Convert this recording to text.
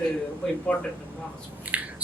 ரொம்ப இம்பார்ட்டன்ட்னு தான் நான் சொல்றேன்.